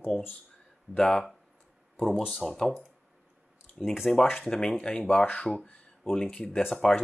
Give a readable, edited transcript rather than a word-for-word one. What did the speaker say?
Cupons da promoção. Então, links aí embaixo, tem também aí embaixo o link dessa página.